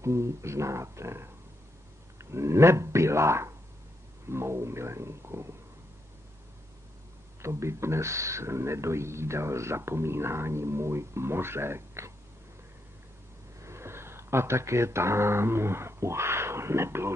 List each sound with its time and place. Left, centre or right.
0.0 s speech: right
7.4 s speech: right
13.6 s speech: right